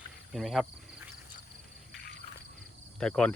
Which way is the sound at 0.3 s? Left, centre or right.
Centre.